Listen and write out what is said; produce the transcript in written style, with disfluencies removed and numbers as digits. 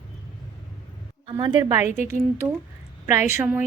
আমাদের বাড়িতে কিন্তু প্রায় সময়।